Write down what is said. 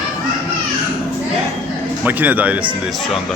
Makine dairesindeyiz şu anda.